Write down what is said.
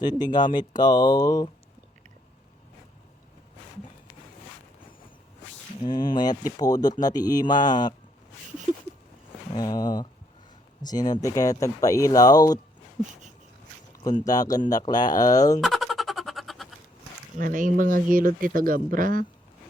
Ito ti gamit ko. Mayat ti pudot na ti imak. Sino ti kaya tagpailot? Kontaken dak laeng. Nalaing ba nga gilod ti taga-Abra?